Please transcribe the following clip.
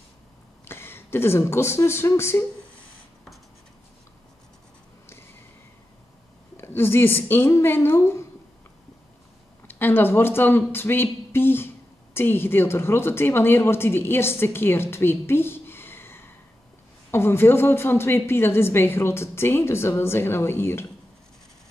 Dit is een cosinusfunctie. Dus die is 1 bij 0. En dat wordt dan 2pi t gedeeld door grote t. Wanneer wordt die de eerste keer 2pi? Of een veelvoud van 2pi, dat is bij grote t. Dus dat wil zeggen dat we hier